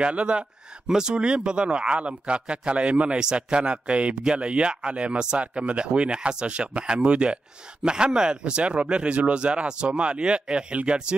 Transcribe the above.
Magaalada mas-uuliyiin badan oo caalamka ka kala imanaysa kana qaybgalaya caleemasaarka Madaxweyne Xasan Sheekh Maxamuud. Maxamed Xuseen Roble, ra-iisul wasaaraha Soomaaliya ee xilgaadhsiin.